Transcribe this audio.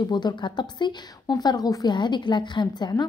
نجيبو دركا طبسي ونفرغوا فيها هذيك la crème تاعنا.